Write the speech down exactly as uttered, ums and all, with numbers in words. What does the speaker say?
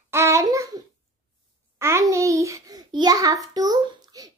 And, and you have to.